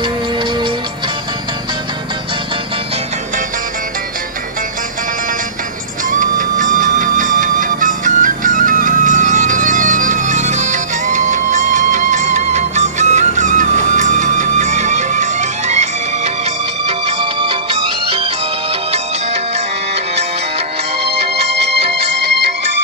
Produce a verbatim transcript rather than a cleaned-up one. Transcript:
(no speech)